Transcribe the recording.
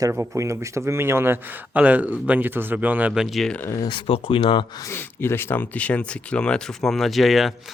Serwo powinno być to wymienione, ale będzie to zrobione, będzie spokój na ileś tam tysięcy kilometrów, mam nadzieję.